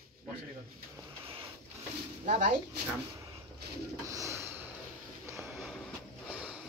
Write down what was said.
बसेर गर्नु। ल भाइ। काम।